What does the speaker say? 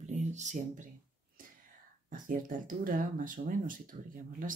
Siempre. A cierta altura, más o menos, si tuviéramos las